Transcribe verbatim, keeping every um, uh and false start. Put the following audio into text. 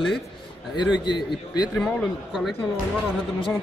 Lið. Erum við ekki í betri málum hvað leikmannaval varðar heldur en á sama?